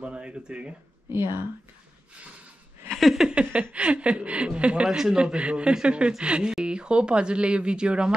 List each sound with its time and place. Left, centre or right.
0.0 s speech: right
1.1 s a woman's voice: right
2.9 s a sound: centre
3.3 s chuckle: right
4.8 s a man's voice: centre
5.2 s speech: right